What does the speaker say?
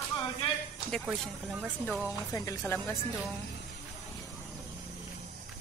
Decoration खालामगासिनो दं, पेन्देल खालामगासिनो दं।